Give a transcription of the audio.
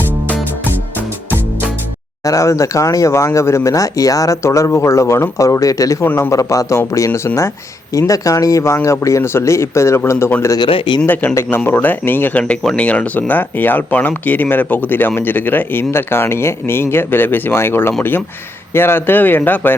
யாராவது இந்த காணியை வாங்க விரும்பினா யாரை தொடர்பு கொள்ள வேணும், அவருடைய டெலிஃபோன் நம்பரை பார்த்தோம் அப்படின்னு சொன்னால் இந்த காணியை வாங்க அப்படின்னு சொல்லி இப்போ இதில் விழுந்து கொண்டிருக்கிற இந்த கண்டெக்ட் நம்பரோட நீங்கள் கண்டெக்ட் பண்ணீங்கன்னு சொன்னால் யாழ்ப்பாணம் கீரிமலை பகுதியில் அமைஞ்சிருக்கிற இந்த காணியை நீங்கள் விலை பேசி வாங்கிக் கொள்ள முடியும். யாராவது தேவையண்டா.